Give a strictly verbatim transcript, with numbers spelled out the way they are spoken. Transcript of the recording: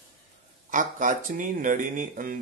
આ કાચની નળીની અંદર.